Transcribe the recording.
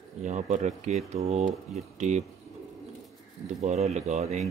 यहाँ पर रख के तो ये टेप दोबारा लगा देंगे।